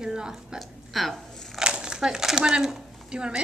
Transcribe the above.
Get it off, but Oh. But do you want them?